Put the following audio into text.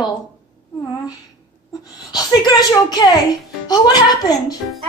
Oh, thank goodness you're okay. Oh, what happened?